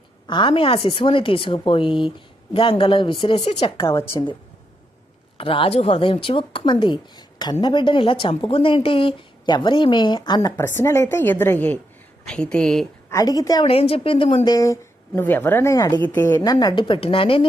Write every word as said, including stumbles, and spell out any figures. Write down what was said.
ఆమె ఆ శిశువుని తీసుకుపోయి గంగలో విసిరేసి చక్కా వచ్చింది. రాజు హృదయం చివుక్కుమంది. కన్నబిడ్డని ఇలా చంపుకుందేంటి, ఎవరీమే అన్న ప్రశ్నలైతే ఎదురయ్యాయి. అయితే అడిగితే ఆవిడేం చెప్పింది ముందే? నువ్వెవరని అడిగితే నన్ను అడ్డు పెట్టినానే.